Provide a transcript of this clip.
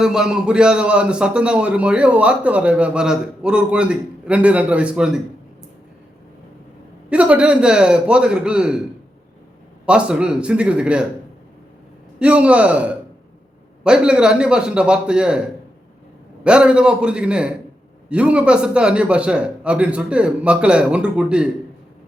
நமக்கு புரியாத அந்த சத்தம் தான் ஒரு மொழியை, வார்த்தை வராது. ஒரு ஒரு குழந்தைக்கு, 2, 2.5 வயசு குழந்தைக்கு. இதை பற்றி இந்த போதகர்கள், பாஸ்டர்கள் சிந்திக்கிறது கிடையாது. இவங்க பைபிளில் இருக்கிற அந்நிய பாஷைன்ற வார்த்தையை வேற விதமாக புரிஞ்சுக்கின்னு இவங்க பேசுறது தான் அந்நிய பாஷை அப்படின்னு சொல்லிட்டு மக்களை ஒன்று கூட்டி.